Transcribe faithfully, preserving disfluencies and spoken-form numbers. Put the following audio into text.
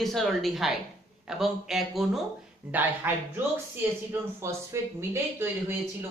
গ্লিসারলডিহাইড এবং এক অণু dihydroxy acetone phosphate মিলেই তৈরি হয়েছিল।